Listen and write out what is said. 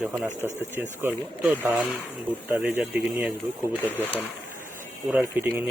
যখন আস্তে আস্তে চেঞ্জ করব, তো ধান ভুট্টা রেজার দিকে নিয়ে আসবো। কবুতর যখন ওড়ার ফিটিংয়ে নিয়ে।